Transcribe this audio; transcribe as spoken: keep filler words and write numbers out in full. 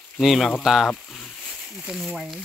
นี่มาเขาตาครับ เป็นหวย